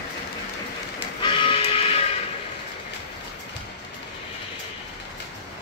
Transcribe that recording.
(no speech)